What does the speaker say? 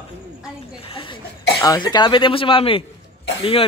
Ay, sige. Oh, kalabitin mo si Mami. Lingon.